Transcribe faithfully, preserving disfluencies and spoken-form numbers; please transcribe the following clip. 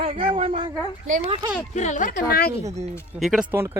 लय मोठं आहे, फिरल बरं का नाग आहे. इकडेच तोंड कर.